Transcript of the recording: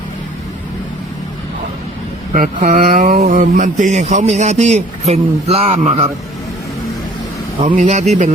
แต่เขามันจริงเขามีหน้าที่เป็นล่ามอะครับ เขามีหน้าที่เป็น